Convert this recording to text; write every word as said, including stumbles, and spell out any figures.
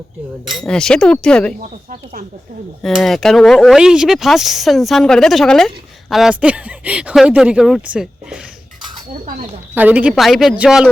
হ্যাঁ, সে তো উঠতে হবে। হ্যাঁ, কারণ ও- ওই হিসেবে ফার্স্ট স্নান করে, তাই তো সকালে, আর আজকে ওই দেরি করে উঠছে। আর এদিকে পাইপের জল।